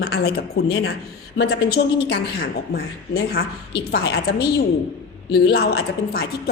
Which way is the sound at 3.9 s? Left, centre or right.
Left.